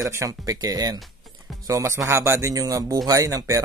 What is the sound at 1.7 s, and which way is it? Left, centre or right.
Speech, right.